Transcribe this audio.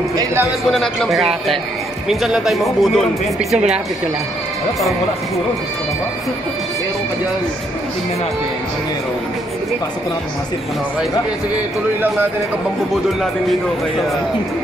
Kailangan muna natin ng 20. Minsan lang tayo mambudol. Picture mo na, picture na. Wala, parang wala siguro. Diyos ko naman. Meron ka dyan. Tingnan natin kung meron. Pasok ko lang itong mga cellphone. Okay, sige, sige. Tuloy lang natin itong pambubudol natin dito. Kaya.